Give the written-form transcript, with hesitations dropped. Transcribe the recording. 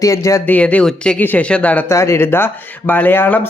25-ാം തീയതി ഉച്ചയ്ക്ക് ശേഷം നടത്താനിരുന്ന മലയാളം.